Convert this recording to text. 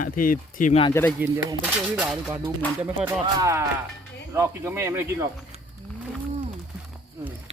ที่ทีมงานจะได้กินเดี๋ยวผมไปช่วยพี่บ่าวดีกว่าดูเหมือนจะไม่ค่อยรอด ว่ารอกินกับแม่ไม่ได้กินหรอก